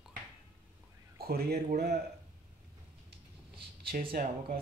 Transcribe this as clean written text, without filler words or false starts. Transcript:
Courier కూడా చేసే అవకాశం.